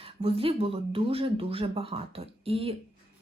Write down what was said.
Вузлів було дуже-дуже багато. І